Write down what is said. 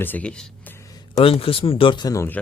8. Ön kısmı 4 falan olacak.